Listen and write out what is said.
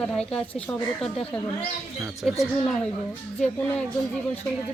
ঢাইকা আছি, সবের তো আর দেখাবো না, এতে গুনাহ হইব। যে কোনো একজন জীবন সঙ্গী।